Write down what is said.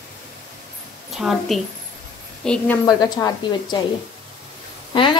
छाती, एक नंबर का छाती बच्चा ये है ना।